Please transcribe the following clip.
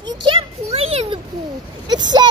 You can't play in the pool. It says.